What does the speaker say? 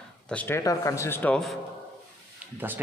The stator consists of the